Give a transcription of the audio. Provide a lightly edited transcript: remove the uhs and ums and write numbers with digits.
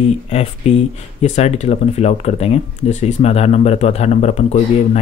FP, ये सारी detail अपन fill out कर देंगे। जैसे इसमें आधार नंबर है तो आधार नंबर अपन कोई भी।